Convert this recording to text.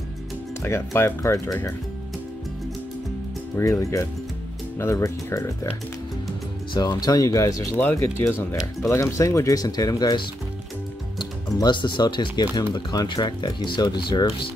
I got 5 cards right here. Really good. Another rookie card right there. So I'm telling you guys, there's a lot of good deals on there. But like I'm saying with Jayson Tatum, guys, unless the Celtics give him the contract that he so deserves,